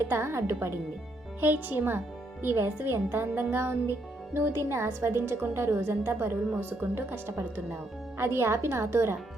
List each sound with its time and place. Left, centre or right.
0.0 s speech: right
1.4 s a woman's voice: right